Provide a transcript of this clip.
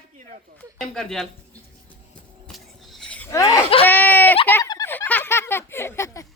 એમ કરજે હાલ.